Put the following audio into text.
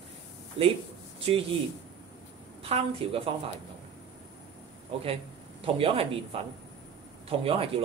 你注意烹調嘅方法係唔同。OK，同樣係麵粉，同樣係叫。